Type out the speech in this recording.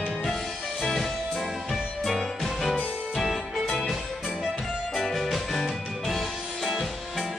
(no speech)